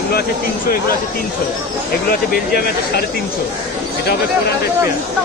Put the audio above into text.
এগুলো আছে 300, এগুলো আছে 300, এগুলো আছে বেলজিয়ামে আছে 350, এটা হবে 400 পেয়ার।